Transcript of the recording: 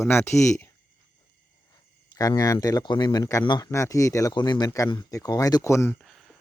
หน้าที่ การงานแต่ละคนไม่เหมือนกันเนาะหน้าที่แต่ละคนไม่เหมือนกัน แต่ขอให้ทุกคน